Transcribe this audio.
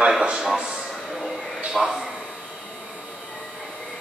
いいたします。